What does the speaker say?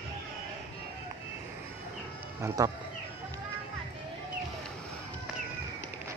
Mantap.